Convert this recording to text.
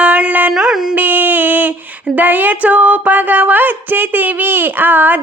నుండి దయచూపగ వచ్చితివి ఆ.